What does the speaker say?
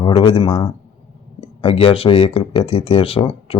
હળવદમાં 1101 રૂપિયાથી 1300.